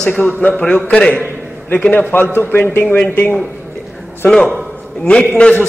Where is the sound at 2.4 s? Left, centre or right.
Left.